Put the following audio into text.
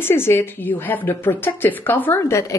This is it. You have the protective cover that